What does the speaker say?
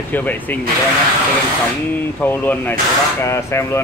Chưa vệ sinh gì các bác nhé, tôi lên sóng thô luôn này cho các bác xem luôn.